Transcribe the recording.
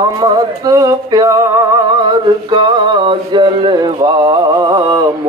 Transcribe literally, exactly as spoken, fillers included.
मत प्यार का जलवा।